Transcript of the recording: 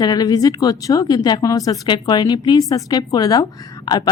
চ্যানেলে ভিজিট করছো কিন্তু এখনও সাবস্ক্রাইব করেনি, প্লিজ সাবস্ক্রাইব করে দাও। আর